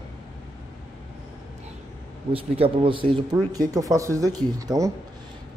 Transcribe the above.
Vou explicar para vocês o porquê que eu faço isso daqui. Então,